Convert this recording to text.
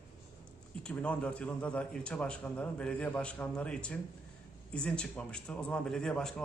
2014 yılında da ilçe başkanlarının belediye başkanları için izin çıkmamıştı. O zaman belediye başkanı